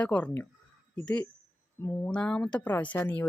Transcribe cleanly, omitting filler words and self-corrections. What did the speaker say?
കുറഞ്ഞു. ഇത് മൂന്നാമത്തെ പ്രാവശ്യമാണ് ഈ.